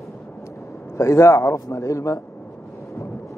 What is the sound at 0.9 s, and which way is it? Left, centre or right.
A man's voice, left.